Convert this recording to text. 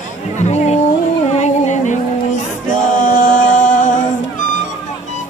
Usta.